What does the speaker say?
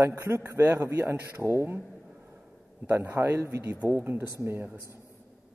Dein Glück wäre wie ein Strom und dein Heil wie die Wogen des Meeres.